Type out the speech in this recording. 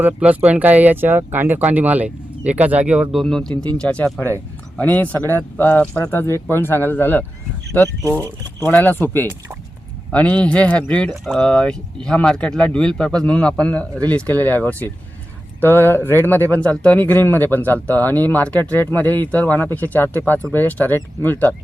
Plus point काय आहे, याच्या कांडे कांडी माल आहे. एका जागेवर दोन दोन, तीन तीन, चार चार फळं आहे. आणि सगळ्यात परत अजून एक पॉईंट सांगायचं झालं तर तो तोडायला सोपे आहे. आणि हे हायब्रिड ह्या मार्केटला ड्युअल पर्पज म्हणून आपण रिलीज केलेले आहे यावर्षी. तर रेडमध्ये पण चालतं आणि ग्रीनमध्ये पण चालतं आणि मार्केट रेटमध्ये इतर वाहनापेक्षा 4 ते 5 रुपये एक्स्ट्रा रेट मिळतात.